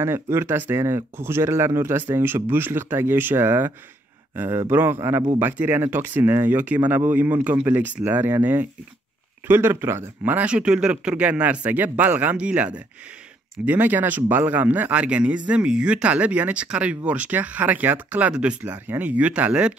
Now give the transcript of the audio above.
O'rtasida, ya'ni hujayralarning o'rtasidagi o'sha bo'shliqdagi o'sha biroq ana bu bakteriyani toksini yoki mana bu immun komplekslar, ya'ni to'ldirib turadi. Mana shu to'ldirib turgan narsaga balg'am deyiladi. Demak, ana shu balg'amni organizm yo'talib, ya'ni chiqarib yuborishga harakat qiladi do'stlar. Ya'ni yo'talib.